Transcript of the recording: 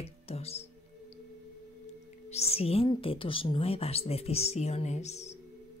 Siente tus nuevas decisiones.